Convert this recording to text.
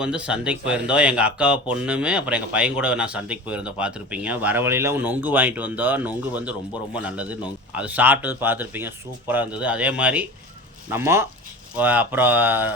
வந்து சந்தைக்கு போயிருந்தோம். எங்கள் அக்கா பொண்ணுமே அப்புறம் எங்கள் பையன் கூட நான் சந்தைக்கு போயிருந்தோம், பார்த்துருப்பீங்க. வர வழியில் நொங்கு வாங்கிட்டு வந்தோம். நொங்கு வந்து ரொம்ப ரொம்ப நல்லது. நொங்கு அது சாப்பிட்டது பார்த்துருப்பீங்க, சூப்பராக இருந்தது. அதே மாதிரி நம்ம அப்புறம்.